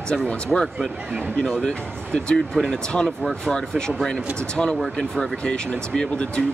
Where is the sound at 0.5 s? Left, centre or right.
Centre.